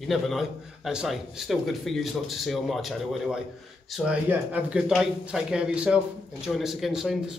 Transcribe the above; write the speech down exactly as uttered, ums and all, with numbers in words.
You never know. As I say, still good for you not to see on my channel anyway. So uh, yeah, have a good day, take care of yourself, and join us again soon for some